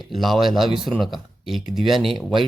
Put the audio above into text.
लावायला विसरू नका. एक दिव्याने वाईट.